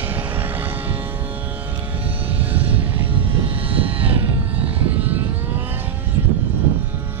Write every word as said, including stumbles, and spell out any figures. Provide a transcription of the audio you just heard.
(no speech)